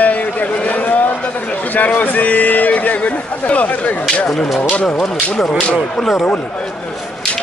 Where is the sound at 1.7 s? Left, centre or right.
Left.